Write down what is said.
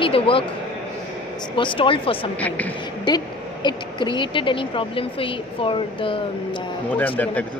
The work was stalled for some time. Did it created any problem for the More than that, actually.